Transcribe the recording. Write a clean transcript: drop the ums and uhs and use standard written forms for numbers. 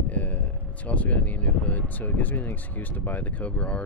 It's also gonna need a new hood, so it gives me an excuse to buy the Cobra R.